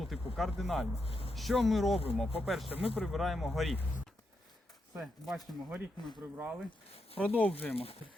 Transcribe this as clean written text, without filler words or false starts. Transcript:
Типу, кардинально. Що ми робимо? По-перше, ми прибираємо горіх. Все, бачимо, горіх ми прибрали. Продовжуємо.